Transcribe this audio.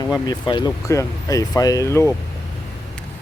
ว่ามีไฟรูปเครื่องไอ้ไฟรูป